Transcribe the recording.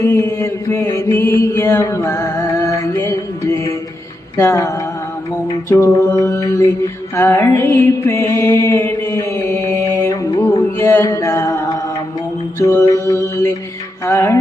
பெரியவா என்று நாமும் சொல்லி அழைப்பேனே. உயர் நாமம் சொல்லி.